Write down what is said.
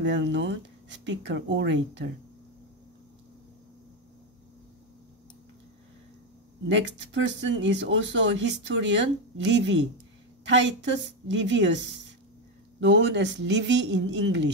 Well-known speaker, orator. Next person is also a historian, Livy, Titus Livius, known as Livy in English.